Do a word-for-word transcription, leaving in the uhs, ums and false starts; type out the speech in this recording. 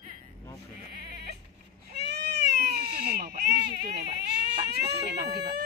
Mau Pak. Ini susune mau, Pak. Ini susune, Pak. Pak, susune mau nggih, Pak.